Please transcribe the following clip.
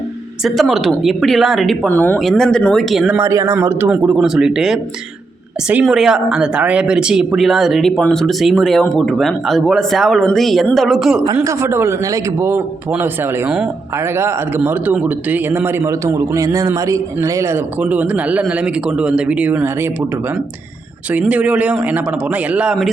சித்த மருத்துவம் எப்படியெல்லாம் ரெடி பண்ணணும், எந்தெந்த நோய்க்கு எந்த மாதிரியான மருத்துவம் கொடுக்கணும்னு சொல்லிட்டு செய்முறையாக அந்த தழையை பிரித்து எப்படிலாம் அதை ரெடி பண்ணணும்னு சொல்லிட்டு செய்முறையாகவும் போட்டிருப்பேன். அதுபோல் சேவல் வந்து எந்த அளவுக்கு அன்கம்ஃபர்டபுள் நிலைக்கு போன சேவலையும் அழகாக அதுக்கு மருத்துவம் கொடுத்து எந்த மாதிரி மருத்துவம் கொடுக்கணும், எந்தெந்த மாதிரி நிலையில் அதை கொண்டு வந்து நல்ல நிலைமைக்கு கொண்டு வந்த வீடியோவும் நிறைய போட்டிருப்பேன். ஸோ இந்த வீடியோலையும் என்ன பண்ண போகிறோம்னா எல்லா.